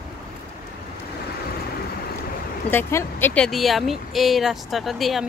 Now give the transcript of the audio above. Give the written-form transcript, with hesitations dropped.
দেখেন, এটা দিয়ে আমি এই রাস্তাটা দিয়ে আমি।